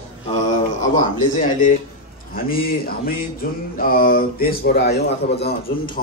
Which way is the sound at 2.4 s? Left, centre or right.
Left.